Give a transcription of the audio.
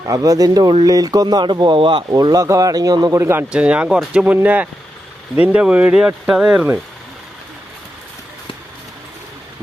അപ്പോൾ ഇതിന്റെ ഉള്ളിലേക്കൊന്നാണ് പോവുക. ഉള്ളൊക്കെ വേണമെങ്കിൽ ഒന്നും കൂടി കാണിച്ചത്. ഞാൻ കുറച്ച് മുന്നേ ഇതിന്റെ വീഡിയോ ഇട്ടതായിരുന്നു.